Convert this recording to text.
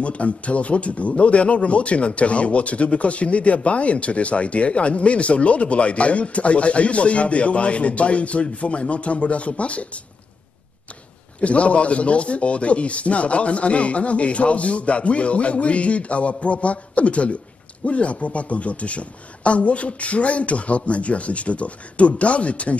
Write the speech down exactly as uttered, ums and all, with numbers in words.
And tell us what to do. No, they are not remoting and telling How? you what to do, because you need their buy-in to this idea. I mean, it's a laudable idea. Are you, are, are you but you must have saying the governors will buy into it before my northern brothers will pass it? Is It's not about the north or the east. It's about Now, and, and, and, and a, a house you, we, that will agree. we, We did our proper, let me tell you, we did our proper consultation. And we're also trying to help Nigeria's legislators to douse the tension.